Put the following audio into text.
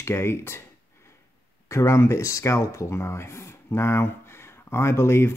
Gate Karambit Scalpel knife. Now, I believe